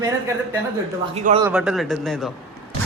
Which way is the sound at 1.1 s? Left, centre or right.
Centre.